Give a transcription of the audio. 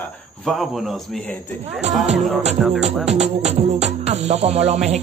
Vámonos, mi gente. Vámonos. Ando como los mexicanos.